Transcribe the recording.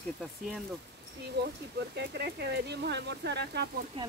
¿Qué está haciendo? Sí, vos, ¿y por qué crees que venimos a almorzar acá? Porque